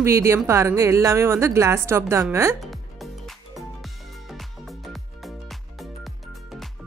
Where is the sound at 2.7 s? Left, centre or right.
Centre.